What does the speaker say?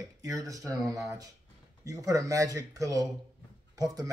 Ear to sternal notch. You can put a magic pillow, puff the